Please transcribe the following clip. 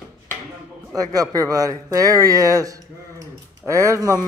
Look up here, buddy. There he is. There's my